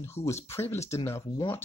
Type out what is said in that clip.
Who is privileged enough want